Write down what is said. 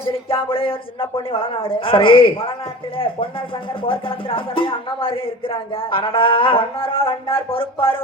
சிரிக்காம்புலையூர் சின்ன பொண்ணு வளநாடு. சரி. வளநாட்டிலே பொன்னர் சங்கர் போர்க்களத்தில் ஆசனை அண்ணமார்கள் இருக்கிறாங்க. அடடா. பொன்னரோ கண்டார் பொறுப்பாரு.